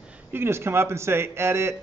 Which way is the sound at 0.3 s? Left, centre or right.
Right.